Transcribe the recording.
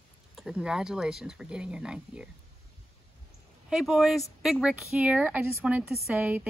So congratulations for getting your 9th year. Hey boys, Big Rick here. I just wanted to say